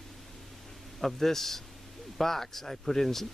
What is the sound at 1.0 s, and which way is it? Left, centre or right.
Speech, centre.